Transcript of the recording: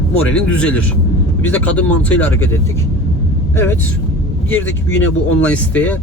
Moralin düzelir. Biz de kadın mantığıyla hareket ettik. Evet. Girdik yine bu online siteye.